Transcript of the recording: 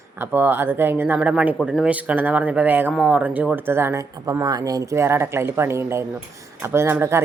അപ്പോൾ അത് കഴിഞ്ഞ് നമ്മുടെ മണിക്കൂട്ടിന് വിശക്കണമെന്ന് പറഞ്ഞപ്പോൾ വേഗം ഓറഞ്ച് കൊടുത്തതാണ്. അപ്പം എനിക്ക് വേറെ അടുക്കളയിൽ പണിയുണ്ടായിരുന്നു. അപ്പോൾ നമ്മുടെ കറി.